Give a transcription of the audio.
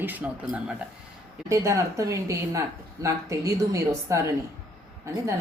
అవుతుంది అనమాట. అంటే దాని అర్థం ఏంటి? నాకు తెలీదు మీరు వస్తారని అని దాని.